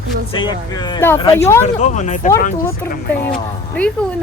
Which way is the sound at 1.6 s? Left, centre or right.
Left.